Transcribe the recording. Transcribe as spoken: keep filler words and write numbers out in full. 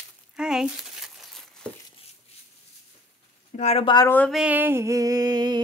Hi. Got a bottle of ink.